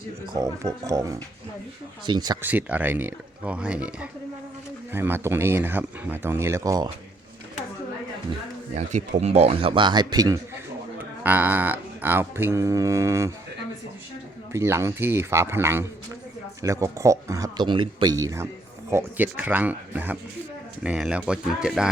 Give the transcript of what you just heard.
ของพวกของ สิ่งศักดิ์สิทธิ์อะไรนี่ก็ให้มาตรงนี้นะครับ มาตรงนี้แล้วก็ อย่างที่ผมบอกนะครับว่าให้พิง เอาพิงหลังที่ฝาผนัง แล้วก็เคาะนะครับตรงลิ้นปี่นะครับเคาะ7 ครั้งนะครับ เนี่ยแล้วก็จึงจะได้